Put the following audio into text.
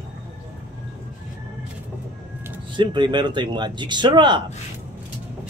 Siyempre, meron tayong Magic Sarap.